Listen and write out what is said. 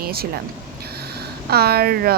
নিয়েছিলাম। আর।